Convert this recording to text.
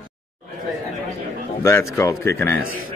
That's called kicking ass.